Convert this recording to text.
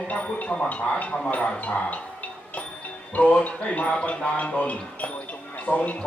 พระพุทธมหาธรรมราชา โปรดได้มาบันดาลดล ทรง